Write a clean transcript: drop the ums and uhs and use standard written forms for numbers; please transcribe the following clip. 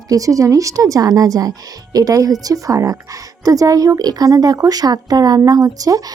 কিছু জিনিসটা জানা যায়, এটাই হচ্ছে ফারাক। তো যাই হোক, এখানে দেখো শাকটা রান্না হচ্ছে।